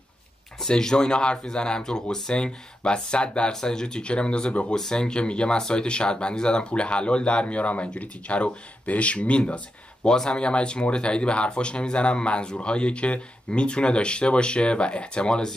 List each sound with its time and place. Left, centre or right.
0.7 s speech: centre
10.0 s speech: centre